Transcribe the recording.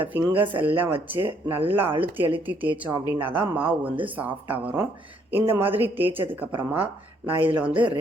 Fingers எல்லாம் வச்சு நல்லா அழுத்தி அழுத்தி தேய்ச்சோம் அப்படின்னா தான் மாவு வந்து சாஃப்டாக வரும். இந்த மாதிரி தேய்ச்சதுக்கப்புறமா நான் இதில் வந்து